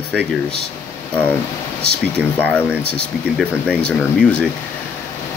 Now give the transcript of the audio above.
Figures, speaking violence and speaking different things in their music.